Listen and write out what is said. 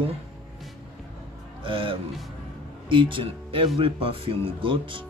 Each and every perfume we got.